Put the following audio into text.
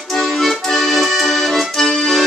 (no speech)